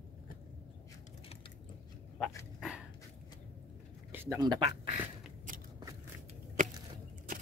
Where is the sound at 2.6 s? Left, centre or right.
Centre.